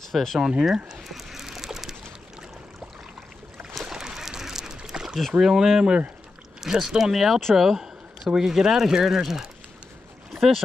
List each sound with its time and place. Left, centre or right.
0.1 s speech: centre
0.4 s speech: right
1.0 s boat: centre
3.8 s a sound: centre
5.4 s speech: centre
8.2 s speech: right
10.3 s boat: centre